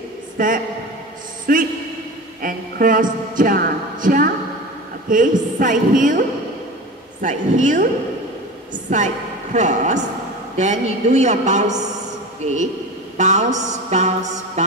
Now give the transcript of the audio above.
Step, sweep, and cross, cha, cha. Okay, side heel, side heel, side cross. Then you do your bounce, okay, bounce, bounce, bounce.